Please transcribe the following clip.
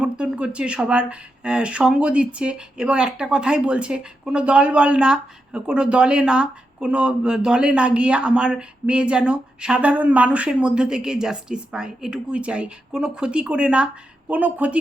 সমর্থন করছে, সবার সঙ্গ দিচ্ছে এবং একটা কথাই বলছে, কোনো দল বল না, কোনো দলে না, কোনো দলে না গিয়ে আমার মেয়ে যেন সাধারণ মানুষের মধ্যে থেকে জাস্টিস পায়, এটুকুই চাই। কোনো ক্ষতি করে না, কোনো ক্ষতি।